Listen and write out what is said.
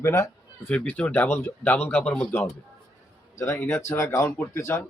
না, ফেব্রিক্সটা double double কাপড়ের মধ্যে হবে। যারা ইনার ছাড়া গাউন পরতে চান।